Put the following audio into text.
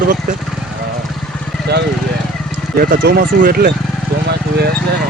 વખતે? હા, સારું છે. એ તો ચોમાસું એટલે. ચોમાસું એટલે.